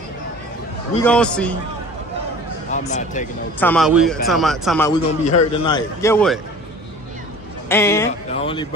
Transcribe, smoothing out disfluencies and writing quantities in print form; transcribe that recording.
We gonna see. I'm not taking no. Talking about we gonna be hurt tonight. Get what? And the only.